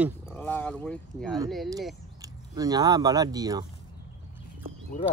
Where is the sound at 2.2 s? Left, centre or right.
Centre.